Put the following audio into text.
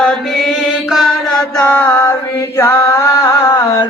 કરતા વિચાર.